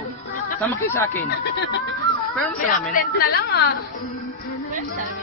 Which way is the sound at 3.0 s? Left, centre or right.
Left.